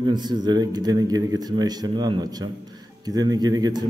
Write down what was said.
Bugün sizlere gideni geri getirme işlemini anlatacağım. Gideni geri getirme